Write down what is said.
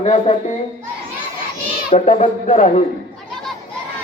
करण्यासाठी कटिबद्ध राहील.